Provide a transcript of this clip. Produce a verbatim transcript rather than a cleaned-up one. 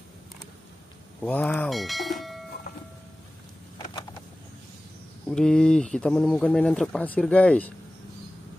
Wow. Widih, kita menemukan mainan truk pasir guys.